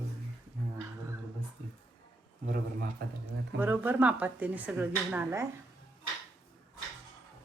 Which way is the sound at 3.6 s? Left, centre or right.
Centre.